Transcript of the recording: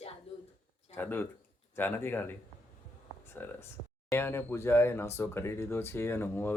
ચા દૂધ. ચા દૂધ, ચા નથી ખાલી. સરસ. અને પૂજાએ નાસ્તો કરી લીધો છે અને હું હવે.